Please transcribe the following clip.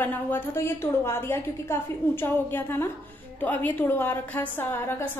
बना हुआ था तो ये तुड़वा दिया क्योंकि काफी ऊंचा हो गया था ना, तो अब ये तुड़वा रखा है सारा का सारा।